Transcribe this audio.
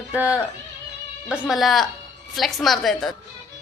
फक्त बस मला फ्लेक्स मारता येतात.